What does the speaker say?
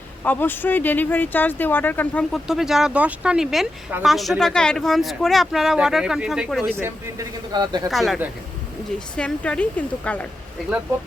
অবশ্যই delivery charge দিয়ে order confirm করতে হবে। যারা 10টা নেবেন, 500 টাকা অ্যাডভান্স করে আপনারা অর্ডার কনফার্ম করে দিবেন। সেম প্রিন্টেরই কিন্তু কালার দেখাচ্ছি। কালার। দেখেন। জি, সেমটারই কিন্তু কালার। এগুলার।